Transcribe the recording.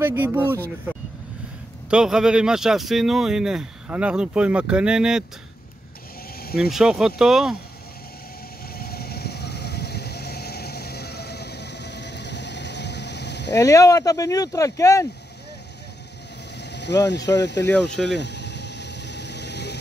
בגיבוש. טוב חברים, מה שעשינו, הנה, אנחנו פה עם הכננת, נמשוך אותו. אליהו, אתה בניוטרל, כן? לא, אני שואל את אליהו שלי.